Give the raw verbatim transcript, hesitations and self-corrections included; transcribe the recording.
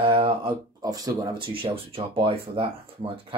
Uh, I, I've still got another two shelves which I'll buy for that, for my.